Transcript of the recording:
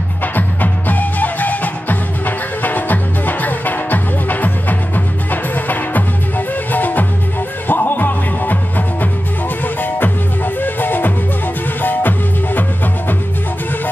(no speech)